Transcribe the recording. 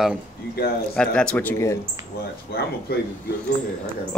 You guys, that's what you get. Watch. Well, I'm gonna play this. Go ahead. I got.